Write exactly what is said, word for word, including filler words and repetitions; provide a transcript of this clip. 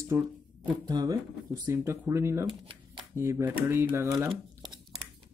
Store করতে হবে। তো সিমটা খুলে নিলাম, নিয়ে ব্যাটারি লাগালাম।